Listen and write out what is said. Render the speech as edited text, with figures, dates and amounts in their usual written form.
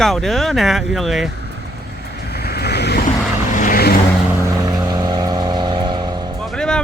เก่าเด้อนะฮะพี่น้องเอ๋ย บอกเลยว่า